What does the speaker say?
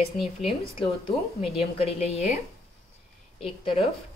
ગેસની flame slow to medium કરી લઈએ. એક તરફ.